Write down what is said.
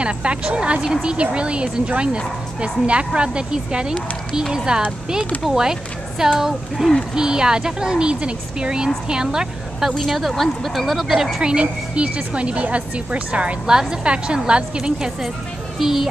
And affection. As you can see, he really is enjoying this neck rub that he's getting. He is a big boy, so he definitely needs an experienced handler, but we know that once with a little bit of training, he's just going to be a superstar. Loves affection, loves giving kisses. He